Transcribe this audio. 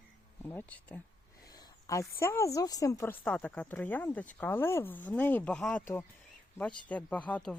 Бачите? А ця зовсім проста така трояндочка, але в неї багато, бачите, як багато.